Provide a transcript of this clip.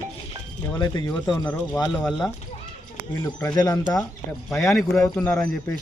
ఎవరైతే యువత ఉన్నారో వాళ్ళ వల్ల వీళ్ళు ప్రజలంతా భయానికి గురవుతున్నారని చెప్పేసి.